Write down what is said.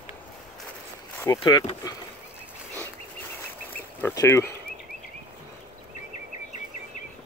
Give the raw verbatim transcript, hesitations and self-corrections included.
We'll put our two.